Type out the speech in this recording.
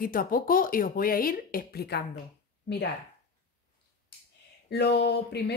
Poquito a poco y os voy a ir explicando. Mirad, lo primero